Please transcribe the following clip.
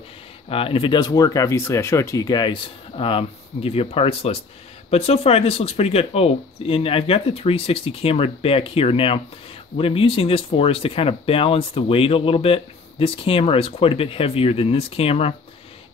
And if it does work, obviously I show it to you guys and give you a parts list. But so far this looks pretty good. Oh, and I've got the 360 camera back here. Now, what I'm using this for is to kind of balance the weight a little bit. This camera is quite a bit heavier than this camera.